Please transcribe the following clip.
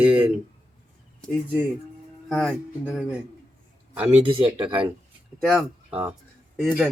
দিন। এই যে খাই, কোনটা খাইবে? আমি দিছি একটা, খাইন। এটা। হ্যাঁ। এই যে দেন।